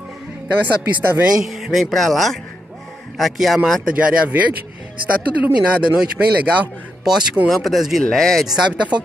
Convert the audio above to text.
Então essa pista vem pra lá. Aqui é a mata de área verde. Está tudo iluminado à noite, bem legal. Poste com lâmpadas de LED, sabe? Tá faltando.